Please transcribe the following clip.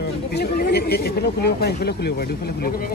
এইফালেও খুলিব পাৰে, সেইফালেও খুলিব পাৰে, দুইফালে খুলিব পাৰে।